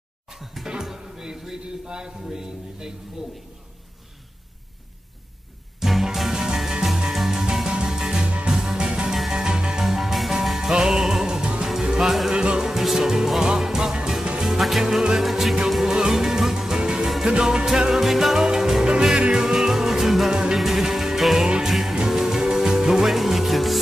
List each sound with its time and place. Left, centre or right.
0.3 s music: centre
2.2 s a man's voice: centre
5.8 s music: centre
6.3 s music: centre
9.8 s music: centre
12.6 s music: centre
18.9 s music: right; by 23.8 s centre